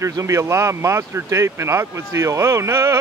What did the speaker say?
There's gonna be a lot of monster tape and Aquaseal. Oh no!